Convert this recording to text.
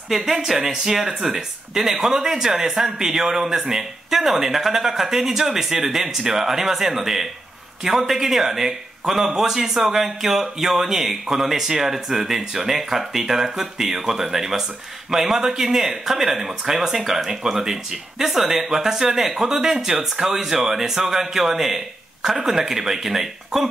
で、電池はね、CR2 です。でね、この電池はね、賛否両論ですね。っていうのもね、なかなか家庭に常備している電池ではありませんので、基本的にはね、この防振双眼鏡用に、このね、CR2 電池をね、買っていただくっていうことになります。まあ今時ね、カメラでも使いませんからね、この電池。ですので、私はね、この電池を使う以上はね、双眼鏡はね、軽くなければいけない。コン